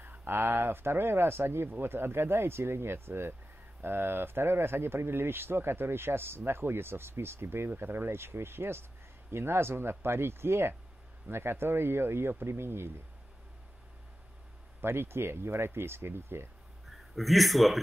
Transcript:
А второй раз они, вот отгадаете или нет, второй раз они применили вещество, которое сейчас находится в списке боевых отравляющих веществ и названо по реке, на которой ее применили. По реке, европейской реке. Висла.